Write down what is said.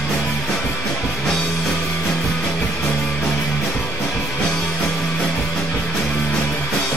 (no speech)